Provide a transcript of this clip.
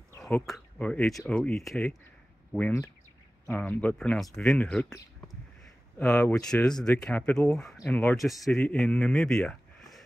Hoek, or Hoek, wind, but pronounced Windhoek, which is the capital and largest city in Namibia.